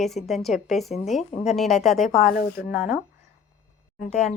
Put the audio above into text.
చేసిద్దని చెప్పేసింది. ఇంకా నేనైతే అదే ఫాలో అవుతున్నాను. అంతే అండి.